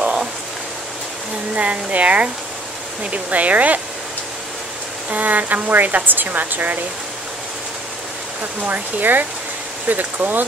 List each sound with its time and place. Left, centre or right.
1.5 s speech: right
5.1 s speech: right
8.4 s speech: right